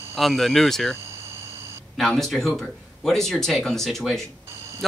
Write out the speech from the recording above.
On the news here. Now, Mr. Hooper, what is your take on the situation?